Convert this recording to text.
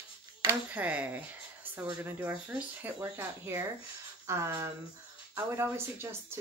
Okay, so we're gonna do our first HIIT workout here. I would always suggest to